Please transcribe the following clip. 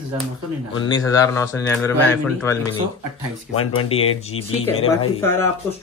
19,999 में iPhone 12 mini 128 128 GB मेरे भाई। सारा आपको।